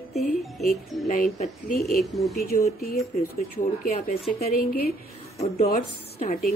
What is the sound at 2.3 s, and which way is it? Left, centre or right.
Speech, left.